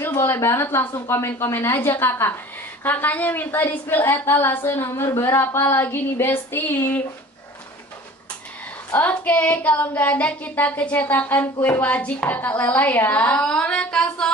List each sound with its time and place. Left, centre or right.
0.0 s a woman's voice: left
9.1 s a woman's voice: centre